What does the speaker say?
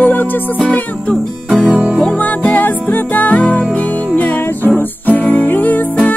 Eu te sustento com a destra da minha justiça.